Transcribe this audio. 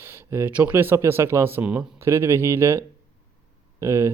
Çoklu hesap yasaklansın mı? Kredi ve hile.